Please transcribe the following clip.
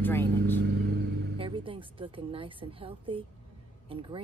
Drainage. Everything's looking nice and healthy and green.